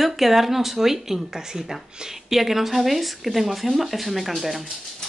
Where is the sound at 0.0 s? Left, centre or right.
Centre.